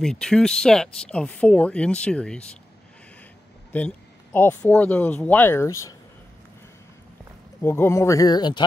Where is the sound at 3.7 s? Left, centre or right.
Centre.